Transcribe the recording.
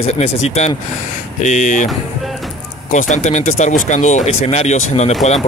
Necesitan constantemente estar buscando escenarios en donde puedan